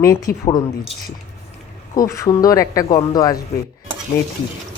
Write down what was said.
মেথি ফোড়ন দিচ্ছি, খুব সুন্দর একটা গন্ধ আসবে মেথির।